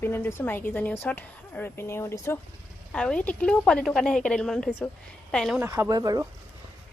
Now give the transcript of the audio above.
পিনে দিছোঁ মাইকীজনীৰ ওচৰত আৰু এইপিনেও দিছোঁ। আৰু এই টিকলিও পোৱালিটোৰ কাৰণে সেই কেইডালমান থৈছোঁ, তাই এনেও নাখাবই বাৰু।